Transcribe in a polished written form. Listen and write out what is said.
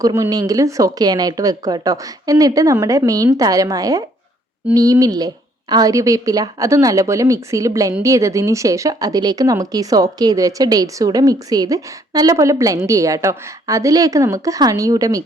മുന്നെങ്കിലും soak ചെയ്യാനായിട്ട് വെക്കുക കേട്ടോ. എന്നിട്ട് നമ്മുടെ മെയിൻ താരമായ നീമില്ലേ, ആര്യവേപ്പില, അത് നല്ലപോലെ മിക്സിയിൽ ബ്ലെൻഡ് ചെയ്തതിന് ശേഷം അതിലേക്ക് നമുക്ക് ഈ സോക്ക് ചെയ്ത് വെച്ച ഡേറ്റ്സ് കൂടെ മിക്സ് ചെയ്ത് നല്ലപോലെ ബ്ലെൻഡ് ചെയ്യാം കേട്ടോ. അതിലേക്ക് നമുക്ക് ഹണിയൂടെ മിക്സ്